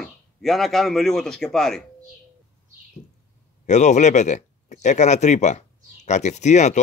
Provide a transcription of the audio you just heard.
Για να κάνουμε λίγο το σκεπάρι. Εδώ βλέπετε, έκανα τρύπα. Κατευθείαν τώρα.